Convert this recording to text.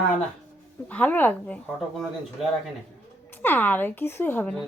না না, ভালো লাগবে। ফটো কোনোদিন ঝুলা রাখে নাকি? আর কিছুই হবে না।